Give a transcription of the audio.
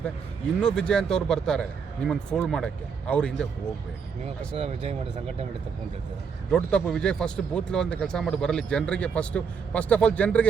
ಇನ್ನೂ ವಿಜಯ್ ಅಂತವ್ರು ಬರ್ತಾರೆ ನಿಮ್ಮನ್ನು ಫೋಲ್ಡ್ ಮಾಡೋಕ್ಕೆ, ಅವ್ರ ಹಿಂದೆ ಹೋಗಬೇಡಿ. ನಿಮ್ಮ ಪ್ರಕಾರ ವಿಜಯ್ ಮಾಡಿ ಸಂಘಟನೆ ಮಾಡಿ ತಪ್ಪು ಅಂತ ಹೇಳ್ತಾರೆ. ದೊಡ್ಡ ತಪ್ಪು. ವಿಜಯ್ first booth level ಕೆಲಸ ಮಾಡಿ ಬರಲಿ. ಜನರಿಗೆ first of all ಜನರಿಗೆ.